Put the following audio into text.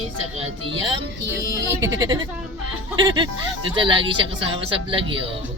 Saka si Yamchi. Gusto lagi siya kasama sa vlog eh, oh.